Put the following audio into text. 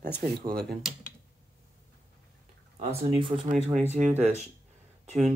That's pretty cool looking. Also new for 2022, the Toon